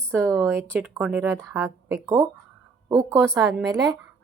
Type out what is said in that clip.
ಹೆಚ್ಚಿಟ್ಕೊಂಡಿರೋದು ಹಾಕಬೇಕು. ಹೂಕೋಸು ಆದಮೇಲೆ.